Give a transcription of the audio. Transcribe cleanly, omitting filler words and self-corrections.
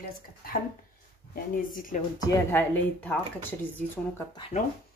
ولات كطحن يعني زيت العود ديالها على يدها، كتشري الزيتون وكطحنو.